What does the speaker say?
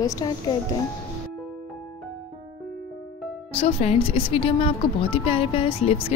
Start करते हैं। So friends, इस वीडियो में आपको बहुत ही प्यारे प्यारे स्लीव्स के